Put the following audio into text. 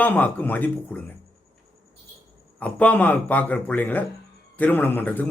அம்மாவுக்கு மதிப்பு கொடுங்க. அப்பா அம்மா பார்க்குற பிள்ளைங்களை திருமணம் பண்ணுறதுக்கு.